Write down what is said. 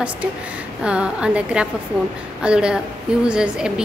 First அந்த கிராஃபோஃபோன் அதோட uses எப்படி.